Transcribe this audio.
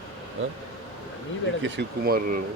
DK Shivakumar.